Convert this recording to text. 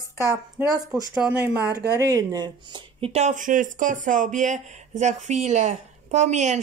Rozpuszczonej margaryny. I to wszystko sobie za chwilę pomieszam.